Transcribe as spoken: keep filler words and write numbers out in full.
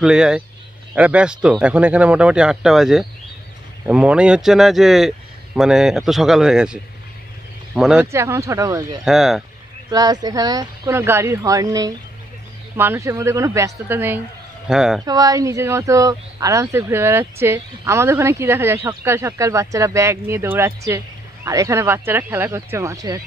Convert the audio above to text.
চলে যায়, এরা ব্যস্ত। এখন এখানে মোটামুটি আটটা বাজে, মনেই হচ্ছে না যে মানে এত সকাল হয়ে গেছে, মনে হচ্ছে এখনো ছটা বাজে। হ্যাঁ, প্লাস এখানে কোনো গাড়ির হর্ন নেই, মানুষের মধ্যে কোনো ব্যস্ততা নেই। হ্যাঁ, সবাই নিজের মতো আরামসে ঘুরে বেড়াচ্ছে। আমাদের ওখানে কি দেখা যায়, সকাল সকাল বাচ্চারা ব্যাগ নিয়ে দৌড়াচ্ছে, আর এখানে বাচ্চারা খেলা করছে মাঠে।